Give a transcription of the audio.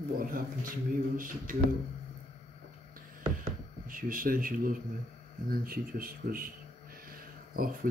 What happened to me was a girl. She was saying she loved me, and then she just was off with.